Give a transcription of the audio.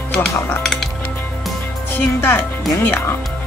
做好了，清淡营养。